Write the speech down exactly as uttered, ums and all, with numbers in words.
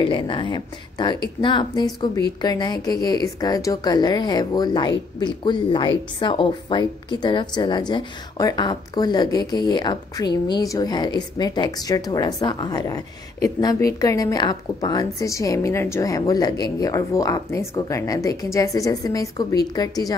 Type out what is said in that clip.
लेना है। इतना आपने इसको बीट करना है कि ये इसका जो कलर है वो लाइट, बिल्कुल लाइट सा ऑफ वाइट की तरफ चला जाए और आपको लगे कि ये अब क्रीमी जो है इसमें टेक्सचर थोड़ा सा आ रहा है। इतना बीट करने में आपको पाँच से छः मिनट जो है वो लगेंगे और वो आपने इसको करना है। देखें जैसे जैसे मैं इसको बीट करती जा।